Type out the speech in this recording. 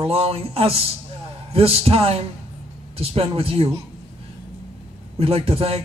Allowing us this time to spend with you. We'd like to thank